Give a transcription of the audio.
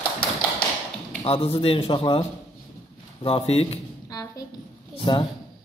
Adınızı deyin uşaqlar. Rafiq. Rafiq. Sən?